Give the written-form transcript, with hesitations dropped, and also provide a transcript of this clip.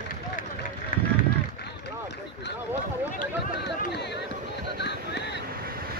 Bravo, ostani, ostani, ostani.